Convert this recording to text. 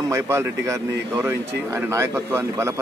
మహిపాల్ రెడ్డి గారిని గౌరవించి ఆయన నాయకత్వాన్ని.